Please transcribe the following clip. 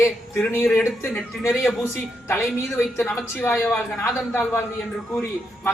திருநீர் எடுத்து நெற்றி நிறைய பூசி தலை மீது வைத்து நமச்சிவாய வாழ்க நாதன் தாழ் வாழ்க என்று கூறி.